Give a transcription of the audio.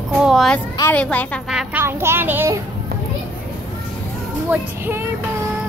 Of course, every place has to have cotton candy. More tables.